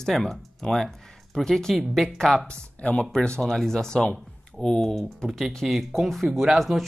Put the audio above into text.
Sistema, não é? Por que que backups é uma personalização? Ou por que que configurar as